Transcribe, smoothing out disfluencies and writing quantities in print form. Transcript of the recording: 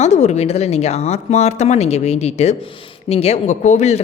ஒரு வேண்டுதலை நீங்கள் ஆத்மார்த்தமாக நீங்கள் வேண்டிட்டு நீங்கள் உங்கள் கோவில்.